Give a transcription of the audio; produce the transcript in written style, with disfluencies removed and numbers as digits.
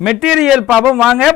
Material பாப்போம் வாங்க.